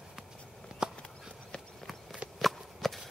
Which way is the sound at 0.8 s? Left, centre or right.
Centre.